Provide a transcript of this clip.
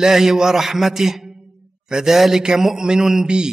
الله ورحمته فذلك مؤمن بي.